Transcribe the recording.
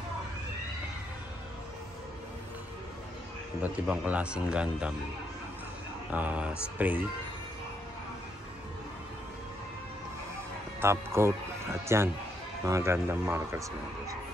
Iba't ibang klaseng Gundam. Spray. Top coat. At yan, mga Gundam markers mga boss.